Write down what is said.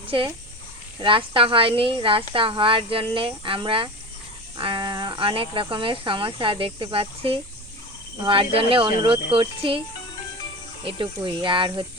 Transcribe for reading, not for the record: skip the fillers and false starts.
রাস্তা হয়নি, রাস্তা হওয়ার জন্যে আমরা অনেক রকমের সমস্যা দেখতে পাচ্ছি, হওয়ার জন্যে অনুরোধ করছি, এটুকুই আর হচ্ছে।